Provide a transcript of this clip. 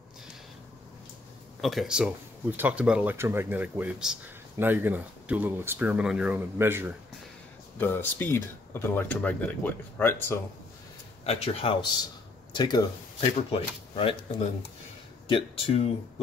Okay, so we've talked about electromagnetic waves. Now you're going to do a little experiment on your own and measure the speed of an electromagnetic wave, right? So at your house, take a paper plate, right? And then get two